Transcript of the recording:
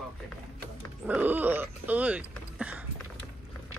Ugh.